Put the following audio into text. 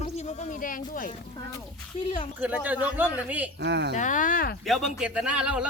บางทีมันก็มีแดงด้วย ขึ้นแล้วเจ้ายกลงเดี๋ยวนี้ จ้า เดี๋ยวเบังเจตนาเรา